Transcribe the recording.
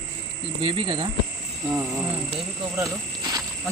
ఇది బేబీ కదా, బేబీ కోబ్రాలు.